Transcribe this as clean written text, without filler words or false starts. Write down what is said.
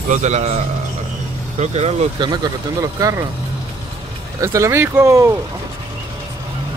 Los de la... Creo que eran los que andan correteando los carros. ¡Este es el amigo!